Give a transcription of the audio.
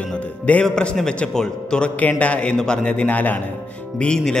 ദേവപ്രശ്നം വെച്ചപ്പോൾ തുറക്കേണ്ട എന്ന് പറഞ്ഞതിനാലാണ് ബി നില.